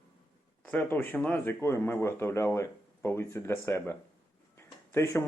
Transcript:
Це товщина, з якою ми виготовляли полиці для себе. Те, що